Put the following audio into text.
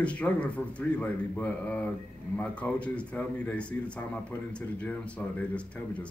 Struggling from three lately, but my coaches tell me they see the time I put into the gym, so they just tell me just